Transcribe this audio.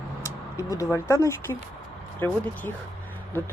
І буду в альтаночки приводити їх до.